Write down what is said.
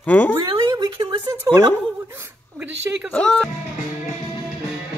Huh? Really? We can listen to it? Huh? I'm gonna shake. I'm so excited.